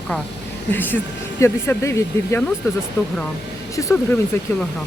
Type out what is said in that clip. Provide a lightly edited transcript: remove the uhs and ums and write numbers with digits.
59,90 за 100 грам, 600 гривень за кілограм.